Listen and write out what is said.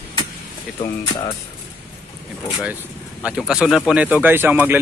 Itong taas. Yan po guys. At yung kasunod po nito guys, ang